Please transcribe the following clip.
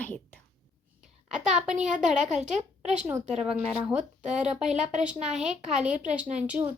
आहेत. आता आपण ह्या धड्याखालचे प्रश्न उत्तर बघणार आहोत. तर पहिला प्रश्न आहे, खालील प्रश्नांची